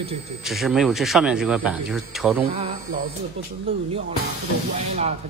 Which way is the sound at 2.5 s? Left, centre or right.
Centre.